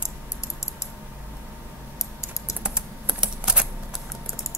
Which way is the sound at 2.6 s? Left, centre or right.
Centre.